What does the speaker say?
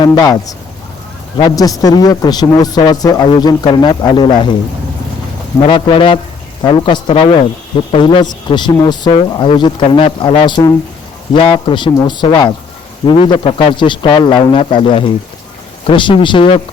अंदाज राज्यस्तरीय कृषी महोत्सवाचं आयोजन करण्यात आलेलं आहे. मराठवाड्यात तालुका स्तरावर हे पहिलंच कृषी महोत्सव आयोजित करण्यात आला असून या कृषी महोत्सवात विविध प्रकारचे स्टॉल लावण्यात आले आहेत. कृषीविषयक.